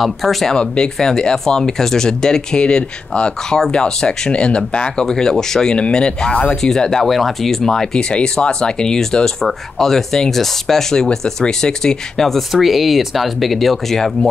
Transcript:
Personally, I'm a big fan of the Ephelon because there's a dedicated carved out section in the back over here that we'll show you in a minute. I like to use that. That way I don't have to use my PCIe slots, and I can use those for other things, especially with the 360. Now, with the 380, it's not as big a deal because you have